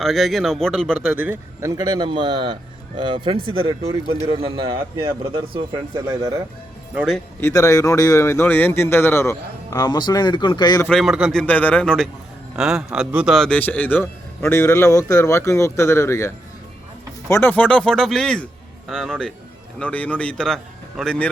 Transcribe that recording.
ಹಾಗಾಗಿ ನಾವು ಬೋಟಲ್ಲಿ ಬರ್ತಾ ಇದ್ದೀವಿ. ನನ್ನ ಕಡೆ ನಮ್ಮ ಫ್ರೆಂಡ್ಸ್ ಇದ್ದಾರೆ, ಟೂರಿಗೆ ಬಂದಿರೋ ನನ್ನ ಆತ್ಮೀಯ ಬ್ರದರ್ಸು, ಫ್ರೆಂಡ್ಸ್ ಎಲ್ಲ ಇದ್ದಾರೆ. ನೋಡಿ, ಈ ಥರ ಇವ್ರು ನೋಡಿ, ನೋಡಿ ಏನು ತಿಂತಾ ಇದ್ದಾರೆ ಅವರು. ಮೊಸಳೆನ ಹಿಡ್ಕೊಂಡು ಕೈಯಲ್ಲಿ ಫ್ರೈ ಮಾಡ್ಕೊಂಡು ತಿಂತಾ ಇದ್ದಾರೆ ನೋಡಿ. ಅದ್ಭುತ ದೇಶ ಇದು. ನೋಡಿ, ಇವರೆಲ್ಲ ಹೋಗ್ತಾ ಇದ್ದಾರೆ, ವಾಕಿಂಗ್ ಹೋಗ್ತಾ ಇದ್ದಾರೆ ಇವರಿಗೆ. Photo, photo, photo please. ಹಾಂ, ನೋಡಿ ನೋಡಿ ನೋಡಿ, ಈ ಥರ ನೋಡಿ ನೀರು.